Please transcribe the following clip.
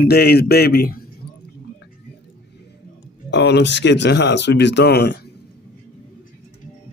Days, baby. All them skips and hops we was doing.